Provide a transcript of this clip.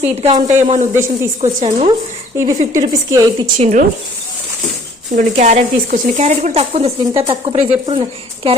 స్వీట్గా ఉంటాయేమో అని ఉద్దేశం తీసుకొచ్చాను. ఇవి 50 రూపీస్కి 8 ఇచ్చిండ్రు. ఇంకోటి క్యారెట్ తీసుకొచ్చిన. క్యారెట్ కూడా తక్కువ ఉంది అసలు, ఇంత తక్కువ ప్రైస్ ఎప్పుడు. క్యారెట్.